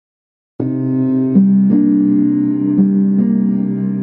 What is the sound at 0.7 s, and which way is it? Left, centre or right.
Music, right.